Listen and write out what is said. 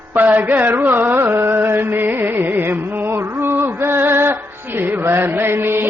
பகர்வோனே முருக சிவனை.